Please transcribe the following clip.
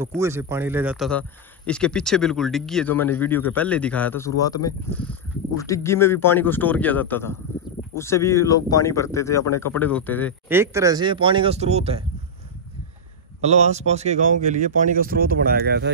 तो कुएं से पानी ले जाता था। इसके पीछे बिल्कुल डिग्गी है जो मैंने वीडियो के पहले दिखाया था शुरुआत में, उस डिग्गी में भी पानी को स्टोर किया जाता था, उससे भी लोग पानी भरते थे, अपने कपड़े धोते थे। एक तरह से ये पानी का स्रोत है, मतलब आसपास के गांव के लिए पानी का स्रोत बनाया गया था।